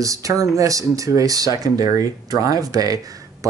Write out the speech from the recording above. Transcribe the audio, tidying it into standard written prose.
Turn this into a secondary drive bay.